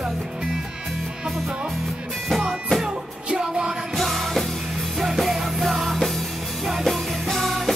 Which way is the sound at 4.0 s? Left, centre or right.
Centre.